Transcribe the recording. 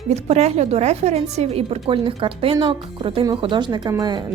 Від перегляду референсів і прикольних картинок крутими художниками.